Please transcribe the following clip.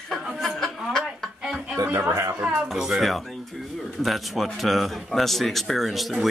That never happened. Was that? Yeah, that's the experience that we.